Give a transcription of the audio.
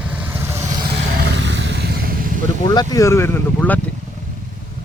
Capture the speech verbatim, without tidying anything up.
ഒരു ബുള്ളറ്റ് കയറി വരുന്നുണ്ട്, ബുള്ളറ്റ്.